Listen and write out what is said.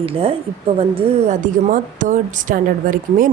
இப்போ வந்து அதிகமாக தேர்ட் ஸ்டாண்டர்ட் வரைக்குமே.